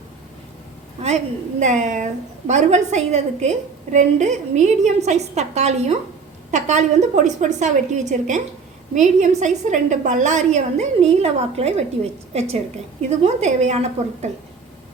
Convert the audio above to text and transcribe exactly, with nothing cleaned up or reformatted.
இந்த வறுவல் செய்ததுக்கு ரெண்டு மீடியம் சைஸ் தக்காளியும், தக்காளி வந்து பொடிசு பொடிசாக வெட்டி வச்சுருக்கேன். மீடியம் சைஸ் ரெண்டு பல்லாரியை வந்து நீல வாக்கில் வெட்டி வச் வச்சுருக்கேன். இதுவும் தேவையான பொருட்கள்.